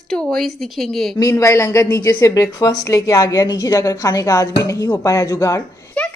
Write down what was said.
Toys दिखेंगे। Meanwhile Angad नीचे से ब्रेकफास्ट लेके आ गया, नीचे जाकर खाने का आज भी नहीं हो पाया जुगाड़।